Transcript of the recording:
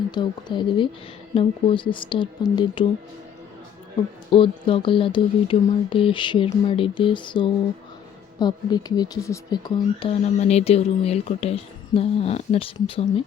ಅಂತ ಹೋಗ್ತಾ ಇದ್ದೀವಿ. ನಮ್ಮ ಕೋ ಸಿಸ್ಟರ್ ಬಂದಿದ್ದರು. ಹೋದ ವ್ಲಾಗಲ್ಲಿ ಅದು ವೀಡಿಯೋ ಮಾಡಿ ಶೇರ್ ಮಾಡಿದ್ದೆ. ಸೊ ಪಾಪುಗೆ ಕಿವಿ ಚುಚ್ಚಿಸ್ಬೇಕು ಅಂತ ನಮ್ಮ ಮನೆ ದೇವರು ಮೇಲ್ಕೋಟೆ ನರಸಿಂಹಸ್ವಾಮಿ.